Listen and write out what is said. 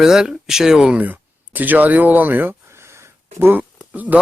Şey olmuyor. Ticari olamıyor. Bu daha